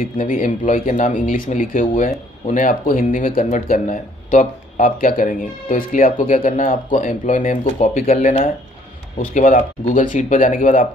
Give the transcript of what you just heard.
जितने भी एम्प्लॉय के नाम इंग्लिश में लिखे हुए हैं उन्हें आपको हिंदी में कन्वर्ट करना है। तो आप क्या करेंगे, तो इसके लिए आपको क्या करना है, आपको एम्प्लॉय नेम को कॉपी कर लेना है। उसके बाद आप गूगल शीट पर जाने के बाद आप।